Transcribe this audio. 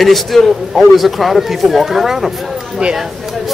And there's still always a crowd of people walking around up front. Yeah.